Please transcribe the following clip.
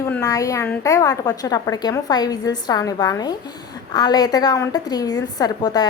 ఉన్నాయి అంటే వాటికి వచ్చేటప్పటికేమో 5 విజిల్స్ రానివ్వాలి. లేతగా ఉంటే 3 విజిల్స్ సరిపోతాయి.